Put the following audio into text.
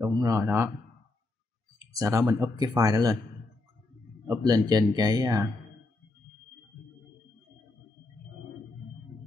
Đúng rồi đó. Sau đó mình up cái file đó lên, up lên trên cái.